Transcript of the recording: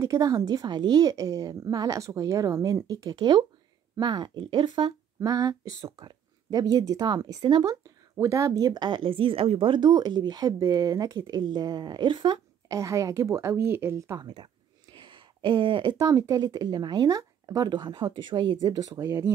بعد كده هنضيف عليه معلقة صغيرة من الكاكاو مع القرفة مع السكر، ده بيدي طعم السينابون، وده بيبقى لذيذ قوي برضو، اللي بيحب نكهة القرفة هيعجبه قوي الطعم ده. الطعم الثالث اللي معانا برضو هنحط شوية زبدة صغيرين.